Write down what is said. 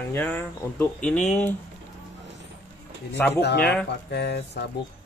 Untuk ini sabuknya kita pakai sabuk.